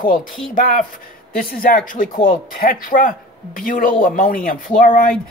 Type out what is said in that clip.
Called TBAF. This is actually called tetrabutylammonium fluoride.